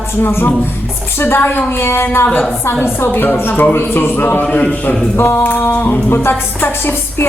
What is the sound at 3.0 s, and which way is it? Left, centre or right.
A woman's voice, left.